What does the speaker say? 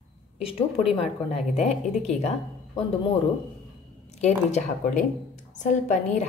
ಇಷ್ಟು ಪುಡಿ ಮಾಡಿಕೊಂಡಾಗಿದೆ. ಇದಕ್ಕೀಗ ಒಂದು 3 ಗೇರು ಬೀಜ ಹಾಕ್ಕೊಳ್ಳಿ. ಸ್ವಲ್ಪ ನೀರು.